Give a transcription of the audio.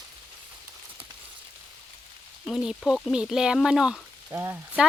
มื้อนี้พกมีดแหลมมาเนาะ จ้า สา